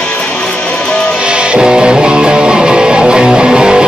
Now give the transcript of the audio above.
(no speech)